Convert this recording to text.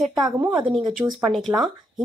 Set ஆகுமோ அதை நீங்கள் சூஸ் பண்ணிக்கலாம்.